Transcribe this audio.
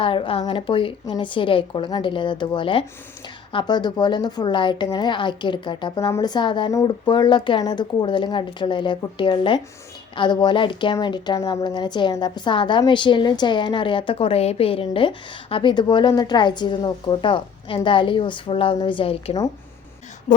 അങ്ങനെ പോയി ഇങ്ങനെ ശരിയായിക്കോളും. കണ്ടില്ലേ, അതുപോലെ. അപ്പോൾ ഇതുപോലെ ഒന്ന് ഫുള്ളായിട്ട് ഇങ്ങനെ ആക്കിയെടുക്കാം കേട്ടോ. അപ്പോൾ നമ്മൾ സാധാരണ ഉടുപ്പുകളിലൊക്കെയാണ് ഇത് കൂടുതലും കണ്ടിട്ടുള്ളത് അല്ലേ, കുട്ടികളുടെ അതുപോലെ അടിക്കാൻ വേണ്ടിയിട്ടാണ് നമ്മളിങ്ങനെ ചെയ്യുന്നത്. അപ്പോൾ സാധാ മെഷീനിലും ചെയ്യാൻ അറിയാത്ത കുറേ പേരുണ്ട്. അപ്പോൾ ഇതുപോലെ ഒന്ന് ട്രൈ ചെയ്ത് നോക്കൂ കേട്ടോ, എന്തായാലും യൂസ്ഫുള്ളാവുമെന്ന് വിചാരിക്കണു.